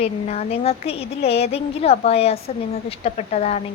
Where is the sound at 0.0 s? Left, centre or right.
Left.